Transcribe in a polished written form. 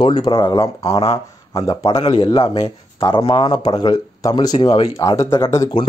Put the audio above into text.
தோல்வி படங்களாகலாம். ஆனால் அந்த படங்கள் எல்லாமே தரமான படங்கள். தமிழ் சினிமாவை அடுத்த கட்டத்துக்கு கொண்டு